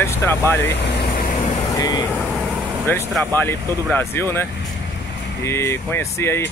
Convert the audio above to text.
Grande trabalho aí, um grande trabalho aí por todo o Brasil, né? E conheci aí.